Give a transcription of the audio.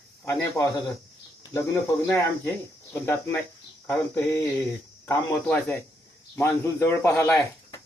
पाण्या पावसाचं लग्न फग्न आहे आमचे, पण जात नाही, कारण ते हे काम महत्वाचं आहे. मान्सून जवळपास आला आहे.